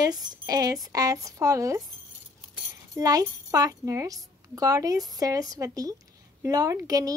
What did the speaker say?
List is as follows. Life partners: Goddess Saraswati, Lord Ganesha.